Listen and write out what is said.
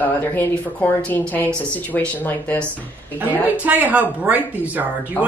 They're handy for quarantine tanks, a situation like this. And let me tell you how bright these are. Do you